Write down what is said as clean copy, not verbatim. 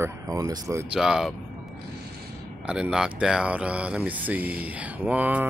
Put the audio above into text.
On this little job, I done knocked out, let me see, 1,